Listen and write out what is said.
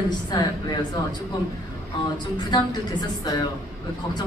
시사회여서 조금 좀 부담도 됐었어요. 걱정.